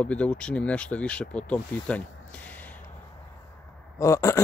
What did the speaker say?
Bi da učinim nešto više po tom pitanju.